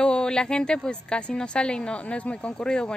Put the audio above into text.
La gente pues casi no sale y no es muy concurrido.